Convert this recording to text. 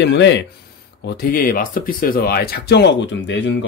때문에 되게 마스터피스에서 아예 작정하고 좀 내준 것.